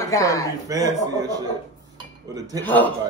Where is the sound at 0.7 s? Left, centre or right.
Centre.